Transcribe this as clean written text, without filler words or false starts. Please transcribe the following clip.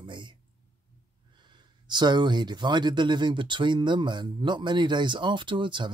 Me. So he divided the living between them, and not many days afterwards, having